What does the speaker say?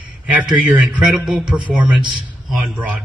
After your incredible performance on Broadway.